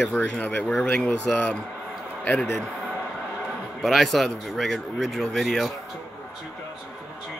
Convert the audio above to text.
Version of it where everything was edited. But I saw the original video.